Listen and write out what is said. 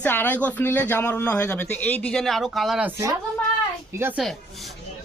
2.5 গজ নিলে জামার ওড়না হয়ে যাবে। তো এই ডিজাইনে আরো কালার আছে, ঠিক আছে।